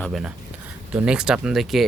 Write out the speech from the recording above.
হবে না। তো নেক্সট আপনাদেরকে।